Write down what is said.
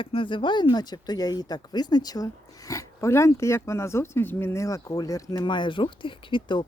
Так називаю, начебто я її так визначила. Погляньте, як вона зовсім змінила колір. Немає жовтих квіток.